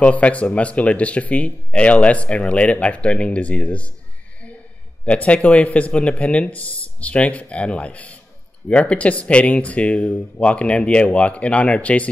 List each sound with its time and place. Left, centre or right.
0.0 s speech: left
5.0 s speech: left